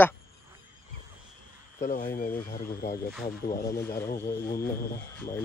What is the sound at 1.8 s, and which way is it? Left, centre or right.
Speech, left.